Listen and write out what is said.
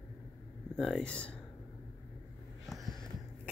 Nice.